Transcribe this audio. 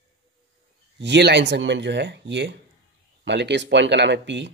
ये line segment जो है, ये मान लीजिए इस पॉइंट का नाम है P।